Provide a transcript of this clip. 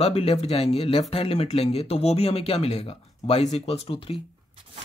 भी लेफ्ट जाएंगे, left hand limit लेंगे तो वो भी हमें क्या मिलेगा, y is equals to 3।